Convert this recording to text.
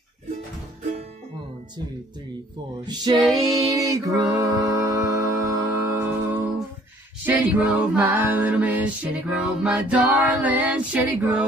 1, 2, 3, 4. Shady Grove, Shady Grove, my little miss, Shady Grove, my darling, Shady Grove.